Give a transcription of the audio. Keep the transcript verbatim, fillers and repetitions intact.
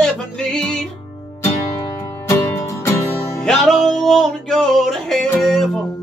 Ever need. I don't wanna go to heaven.